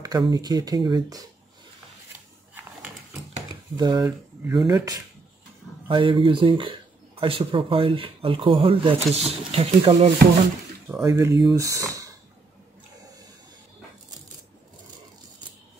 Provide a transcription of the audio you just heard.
Communicating with the unit. I am using isopropyl alcohol, that is technical alcohol. So I will use.